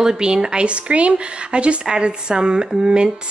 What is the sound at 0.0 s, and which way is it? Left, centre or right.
A woman's voice, centre.